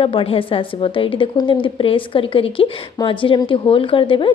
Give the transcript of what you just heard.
ବଢ଼ିଆ ସେ ଆସିବ। ତ ଏଇଠି ଦେଖନ୍ତୁ, ଏମିତି ପ୍ରେସ୍ କରି କରିକି ମଝିରେ ଏମିତି ହୋଲ୍ କରିଦେବେ।